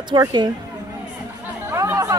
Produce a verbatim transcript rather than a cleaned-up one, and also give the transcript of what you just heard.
Twerking.